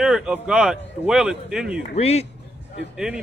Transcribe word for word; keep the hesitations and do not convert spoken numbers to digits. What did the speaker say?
Spirit of God dwelleth in you. Read. If any